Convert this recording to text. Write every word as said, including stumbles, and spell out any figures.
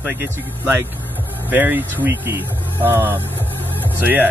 But it gets you like very tweaky. Um, so yeah.